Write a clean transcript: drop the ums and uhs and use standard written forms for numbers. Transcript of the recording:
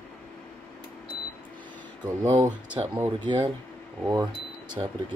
Go low, tap mode again, or tap it again.